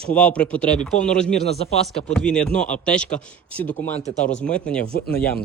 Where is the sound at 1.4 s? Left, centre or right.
Left.